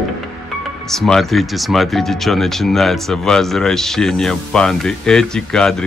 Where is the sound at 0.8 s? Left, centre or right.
Centre.